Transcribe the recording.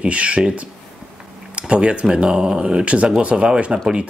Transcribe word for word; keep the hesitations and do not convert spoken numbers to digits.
Jakiś shit. Powiedzmy, no, czy zagłosowałeś na polityka,